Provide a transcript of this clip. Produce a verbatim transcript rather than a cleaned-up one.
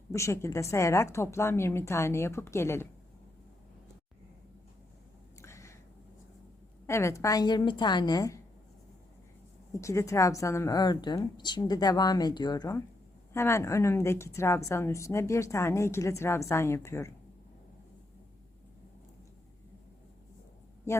Bu şekilde sayarak toplam yirmi tane yapıp gelelim. Evet, ben yirmi tane ikili trabzanımı ördüm. Şimdi devam ediyorum. Hemen önümdeki trabzanın üstüne bir tane ikili trabzan yapıyorum.